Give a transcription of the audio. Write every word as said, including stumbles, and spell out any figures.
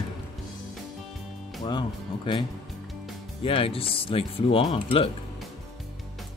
Wow, okay. Yeah, it just like flew off. Look.